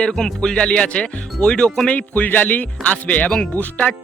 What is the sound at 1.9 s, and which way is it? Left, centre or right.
Speech, left.